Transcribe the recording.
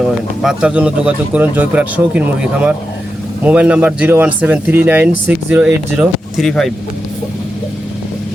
পাবেন। বাচ্চার জন্য যোগাযোগ করুন জয়পুরহাট শৌখিন মুরগি খামার, মোবাইল নাম্বার 01739608035।